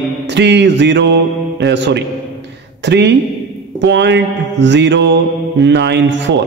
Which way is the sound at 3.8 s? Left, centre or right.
Right.